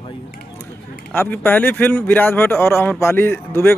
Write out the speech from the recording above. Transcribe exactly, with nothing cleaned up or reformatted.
भाई हैं, बहुत अच्छे। आपकी पहली फिल्म विराज भट्ट और आम्रपाली दुबे।